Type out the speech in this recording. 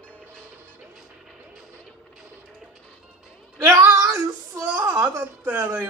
いやー、うそー、当たったやろ。